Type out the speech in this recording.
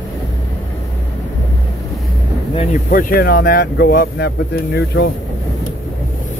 And then you push in on that and go up, and that puts it in neutral.